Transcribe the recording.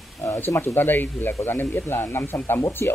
Trước mặt chúng ta đây thì là có giá niêm yết là 581 triệu.